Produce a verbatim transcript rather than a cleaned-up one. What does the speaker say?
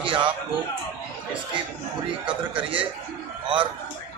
कि आप लोग इसकी पूरी कदर करिए और।